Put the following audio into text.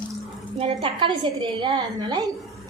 வேறு தக்காளி சேர்த்துல, அதனால.